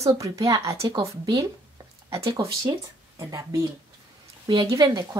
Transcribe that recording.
Also prepare a takeoff bill, a takeoff sheet, and a bill. We are given the